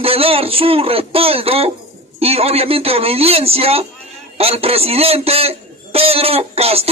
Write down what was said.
De dar su respaldo y obviamente obediencia al presidente Pedro Castillo.